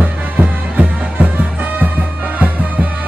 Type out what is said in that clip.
(no speech)